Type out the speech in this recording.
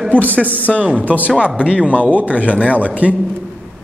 Por sessão. Então, se eu abrir uma outra janela aqui,